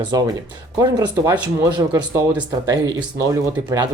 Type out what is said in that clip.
Зовні. Кожен користувач може використовувати стратегію і встановлювати порядок.